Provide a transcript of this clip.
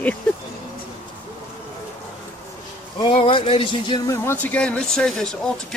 All right, ladies and gentlemen, once again, let's say this all together.